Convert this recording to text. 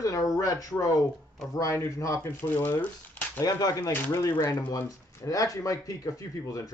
And a retro of Ryan Nugent-Hopkins for the Oilers. Like, I'm talking like really random ones. And it actually might pique a few people's interest.